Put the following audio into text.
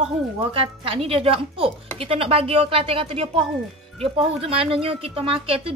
Pohu. Ore kato ni dio doh empuk. Kito nok bagi ore Kelate kato dio pohu. Dio pohu tu maknonyo kito make tu.